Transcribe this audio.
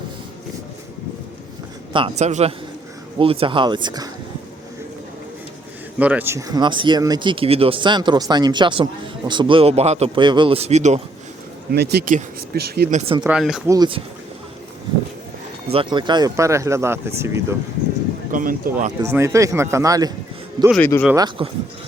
Так, це вже вулиця Галицька. До речі, у нас є не тільки відео з центру, останнім часом особливо багато появилось відео не тільки з пішохідних центральних вулиць. Закликаю переглядати ці відео, коментувати, знайти їх на каналі дуже і дуже легко.